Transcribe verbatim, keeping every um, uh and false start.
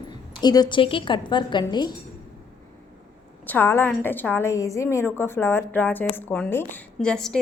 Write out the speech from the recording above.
ఇది వచ్చేకి cut work అండి. చాలా అంటే చాలా ఈజీ. మీరు ఒక ఫ్లవర్ డ్రా చేసుకోండి జస్ట్.